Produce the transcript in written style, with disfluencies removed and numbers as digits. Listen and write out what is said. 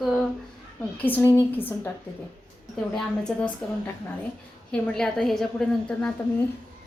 खिसणीने खिसून टाकते ते. तेवढे आंब्याचा रस करून टाकणार आहे. हे म्हटले आता ह्याच्या पुढे नंतर ना आता मी.